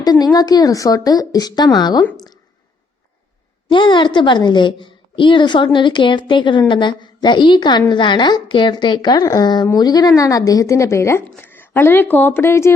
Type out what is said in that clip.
നിങ്ങൾക്ക് ഈ റിസോർട്ട് ഇഷ്ടമാകും. ഞാൻ നേരത്തെ പറഞ്ഞില്ലേ ഈ റിസോർട്ടിനൊരു കെയർ ടേക്കർ ഉണ്ടെന്ന്. ഈ കാണുന്നതാണ് കെയർ ടേക്കർ, മുരുകൻ എന്നാണ് അദ്ദേഹത്തിന്റെ പേര്. വളരെ കോപ്പറേറ്റീവ്.